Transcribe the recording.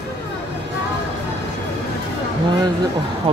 哇，好。